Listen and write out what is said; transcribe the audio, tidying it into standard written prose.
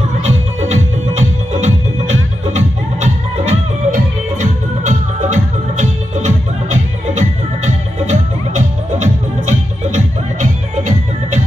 (no speech)